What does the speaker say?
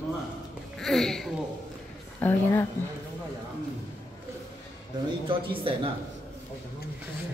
Ờ vậy đó. Cho chia sẻ nè.